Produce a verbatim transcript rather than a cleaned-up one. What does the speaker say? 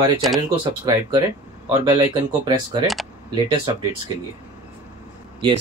हमारे चैनल को सब्सक्राइब करें और बेल आइकन को प्रेस करें लेटेस्ट अपडेट्स के लिए। ये।